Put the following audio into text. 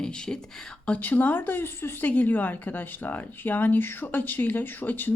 Eşit. Açılar da üst üste geliyor arkadaşlar. Yani şu açıyla şu açının